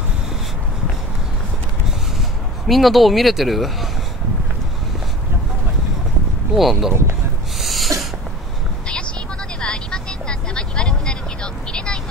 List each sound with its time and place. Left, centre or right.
2.6 s speech: centre
6.5 s speech: centre
7.6 s sneeze: centre
9.6 s vehicle: centre